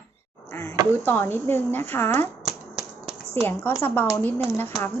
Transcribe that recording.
ดูต่อนิดนึงนะคะ เสียงก็จะเบานิดนึงนะคะ